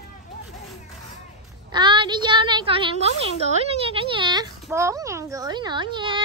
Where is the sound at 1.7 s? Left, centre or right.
Centre.